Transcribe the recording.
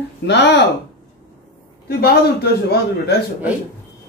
নাও, তুই বাহাদুর তো, এসো বাহাদুর বেটা, এসো এসো।